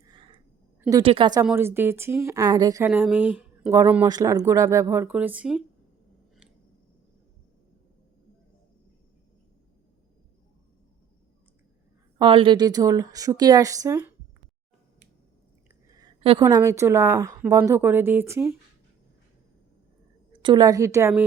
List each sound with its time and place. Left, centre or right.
0.0 s a sound: centre
0.8 s speech: centre
12.2 s speech: right
15.9 s speech: centre
20.4 s speech: centre